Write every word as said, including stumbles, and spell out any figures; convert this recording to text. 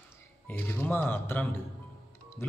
എരിവ് മാത്രമുണ്ട്. ഇതിൽ.